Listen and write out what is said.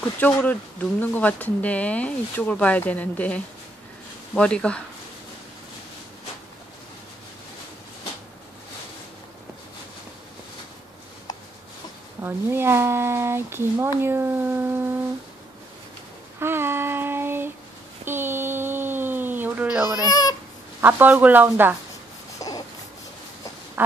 그쪽으로 눕는 것 같은데 이쪽을 봐야 되는데 머리가. 온유야, 김온유. Hi. 이 울으려 그래. 아빠 얼굴 나온다.